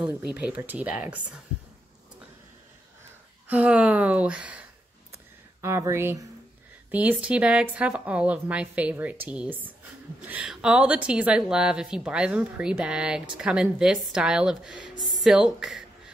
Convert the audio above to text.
Absolutely paper tea bags. Oh, Aubrey, these tea bags have all of my favorite teas. All the teas I love, if you buy them pre-bagged, come in this style of silk.